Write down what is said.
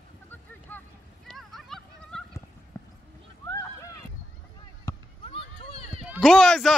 Go, Isaac!